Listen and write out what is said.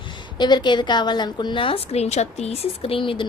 ఎవరికి ఏది కావాలనుకున్నా స్క్రీన్ షాట్ తీసి స్క్రీన్ మీద.